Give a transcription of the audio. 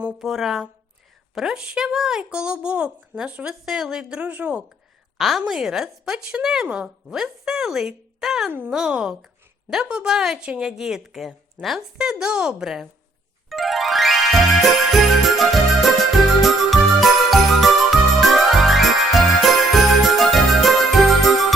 Пора. Прощавай, колобок, наш веселий дружок, а ми розпочнемо веселий танок. До побачення, дітки! На все добре!